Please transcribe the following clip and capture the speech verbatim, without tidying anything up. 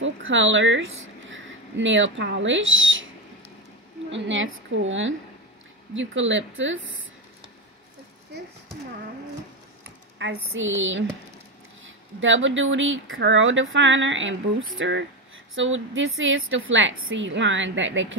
Colors nail polish, and that's cool. Eucalyptus. What's this, Mommy? I see double duty curl definer and booster. So this is the flaxseed line that they came.